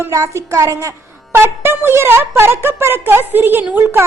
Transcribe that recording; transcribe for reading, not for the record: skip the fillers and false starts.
ராசிக்காரங்க. பட்டம் உயர பறக்க பறக்க சிறிய நூல்.